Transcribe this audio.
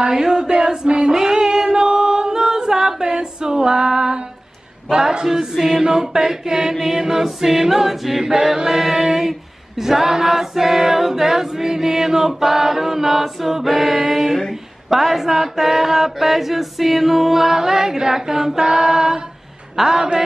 Vai o Deus menino nos abençoar. Bate o sino pequenino, sino de Belém. Já nasceu Deus menino para o nosso bem. Paz na terra, pede o sino alegre a cantar.